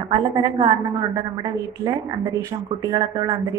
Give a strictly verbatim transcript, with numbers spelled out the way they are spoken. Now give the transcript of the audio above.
പലതരം കാരണങ്ങളുണ്ട് നമ്മുടെ വീട്ടിലെ അന്തരീക്ഷം, കുട്ടികളൊക്കെ ഉള്ള അന്തരീക്ഷം.